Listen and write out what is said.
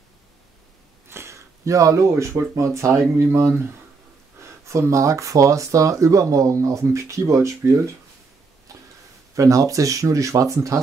Ja, hallo, ich wollte mal zeigen, wie man von Mark Forster Übermorgen auf dem Keyboard spielt. Werden hauptsächlich nur die schwarzen Tasten.